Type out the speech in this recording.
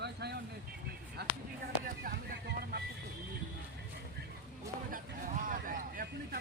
আজকে যে জায়গাটা যাচ্ছে আমি তোমার মাফ করতে।